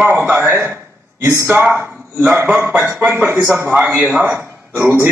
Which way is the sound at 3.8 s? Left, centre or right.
Right.